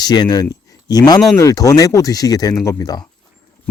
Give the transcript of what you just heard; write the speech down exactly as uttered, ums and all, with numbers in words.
시에는 이만 원을 더 내고 드시게 되는 겁니다.